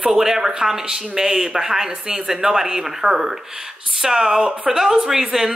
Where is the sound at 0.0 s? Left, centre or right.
Centre.